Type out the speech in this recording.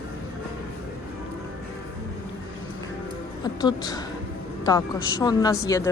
А тут також, он у нас є.